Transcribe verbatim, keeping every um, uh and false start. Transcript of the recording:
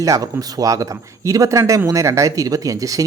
എല്ലാവർക്കും സ്വാഗതം. ഇരുപത്തിരണ്ട് മൂന്ന് രണ്ടായിരത്തി ഇരുപത്തിയഞ്ച് ശനി.